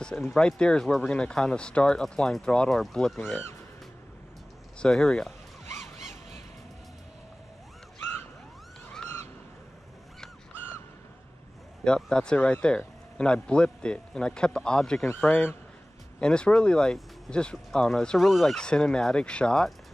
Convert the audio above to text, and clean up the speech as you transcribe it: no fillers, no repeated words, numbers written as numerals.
And right there is where we're gonna kind of start applying throttle or blipping it. So here we go. Yep, that's it right there. And I blipped it and I kept the object in frame. And it's really like, just, I don't know, it's a really like cinematic shot.